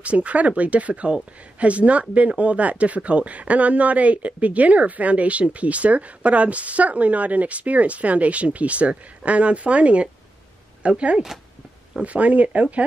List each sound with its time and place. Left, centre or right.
0.0 s speech: right